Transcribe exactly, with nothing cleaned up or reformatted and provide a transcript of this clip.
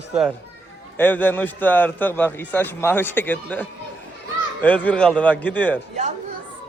Arkadaşlar evden uçtu artık, bak İsa şu mavi ceketli. Özgür kaldı, bak gidiyor. Yalnız.